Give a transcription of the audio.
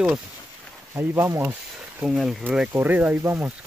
Amigos, ahí vamos con el recorrido, ahí vamos.